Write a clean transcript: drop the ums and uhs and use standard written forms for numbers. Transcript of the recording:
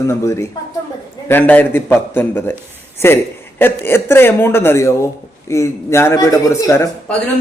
നമ്പൂതിരി? 2019. ശരി. എത്ര എമൗണ്ട് എന്നറിയാവോ ഈ ജ്ഞാനപീഠ പുരസ്കാരം?